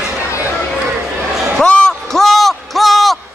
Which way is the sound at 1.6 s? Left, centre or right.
Centre.